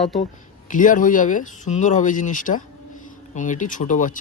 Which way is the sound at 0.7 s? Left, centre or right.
Centre.